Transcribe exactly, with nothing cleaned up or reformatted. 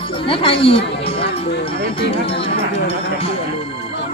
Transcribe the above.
และใครอีก